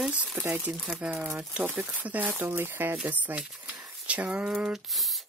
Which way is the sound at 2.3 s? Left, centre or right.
Right.